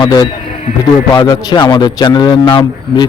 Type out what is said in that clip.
আমাদের ভিডিও পাওয়া যাচ্ছে। আমাদের চ্যানেলের নাম।